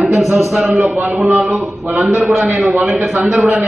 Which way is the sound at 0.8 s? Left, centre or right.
Right.